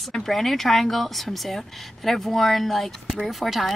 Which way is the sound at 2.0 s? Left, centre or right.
Centre.